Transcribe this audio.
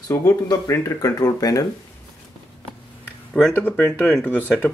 So go to the printer control panel. To enter the printer into the setup